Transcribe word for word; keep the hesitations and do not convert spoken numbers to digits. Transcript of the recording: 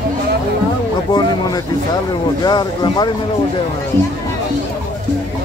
No puedo ni monetizar, le volví a reclamar y me lo volvieron a devolver.